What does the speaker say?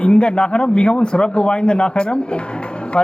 இந்த நகரம் மிகவும் சிறப்பு வாய்ந்த நகரம்.